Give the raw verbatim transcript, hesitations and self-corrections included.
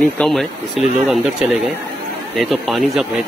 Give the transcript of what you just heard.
कम है इसलिए लोग अंदर चले गए, नहीं तो पानी जब।